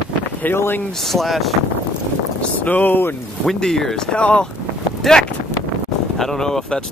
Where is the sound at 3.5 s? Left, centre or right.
Centre.